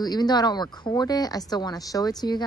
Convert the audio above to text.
Even though I don't record it, I still want to show it to you guys.